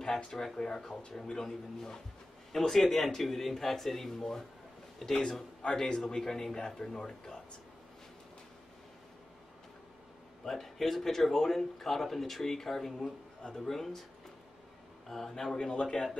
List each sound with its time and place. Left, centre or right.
0.0 s speech: centre
10.4 s a man's voice: centre
15.0 s speech: centre
15.7 s a man's voice: left